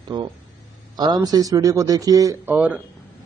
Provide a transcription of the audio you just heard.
तो आराम से इस वीडियो को देखिए और।